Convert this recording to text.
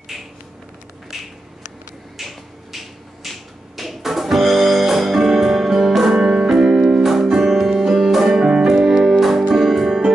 (no speech)